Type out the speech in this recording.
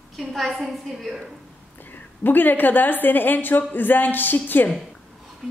Küntay, seni seviyorum. Bugüne kadar seni en çok üzen kişi kim?